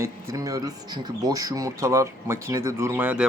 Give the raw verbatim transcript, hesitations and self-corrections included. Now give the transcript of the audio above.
Ettirmiyoruz. Çünkü boş yumurtalar makinede durmaya devam.